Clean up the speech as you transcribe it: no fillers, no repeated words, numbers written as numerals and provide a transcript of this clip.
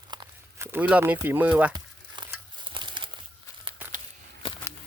อุ้ยรอบนี้ฝีมือวะ